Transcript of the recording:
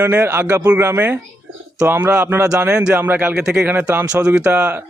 ইউনিয়নের আজ্ঞাপুর গ্রামে। তো আপনারা জানেন যে আমরা কালকে থেকে এখানে ত্রাণ সহযোগিতা